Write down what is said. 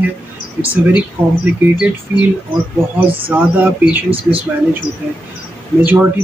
है। It's a very complicated field और बहुत ज़्यादा पेशेंट्स मिसमैनेज होते हैं। मेजॉरिटी।